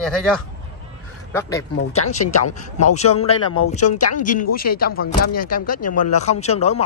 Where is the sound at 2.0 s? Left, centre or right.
Centre.